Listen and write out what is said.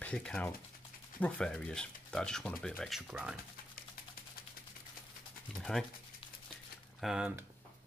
Pick out rough areas that I just want a bit of extra grime. Okay, and